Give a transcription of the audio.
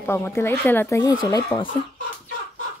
Bỏ một tí lấy là tới như chỉ lấy bỏ xí.